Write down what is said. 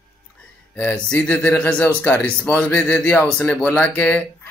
सीधे तरीके से उसका रिस्पांस भी दे दिया। उसने बोला कि।